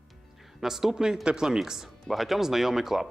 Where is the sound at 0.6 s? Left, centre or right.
Centre.